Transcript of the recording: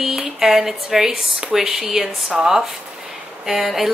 And it's very squishy and soft. And I